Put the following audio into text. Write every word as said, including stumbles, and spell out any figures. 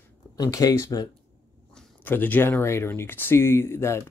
encasement for the generator, and you can see that.